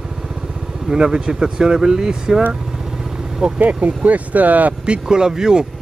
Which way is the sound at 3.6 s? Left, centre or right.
Right.